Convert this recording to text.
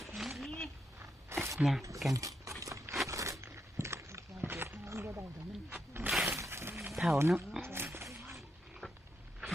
ญาดกัน เฒ่าเนาะ